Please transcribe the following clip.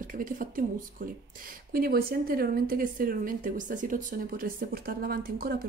Perché avete fatto i muscoli. Quindi voi sia interiormente che esteriormente questa situazione potreste portarla avanti ancora per